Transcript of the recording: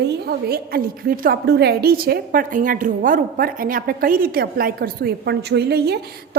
હવે આ લિક્વિડ તો આપણું રેડી છે, પણ અહીંયા ડ્રોવર ઉપર એને આપણે કઈ રીતે અપ્લાય કરશું એ પણ જોઈ લઈએ. તો.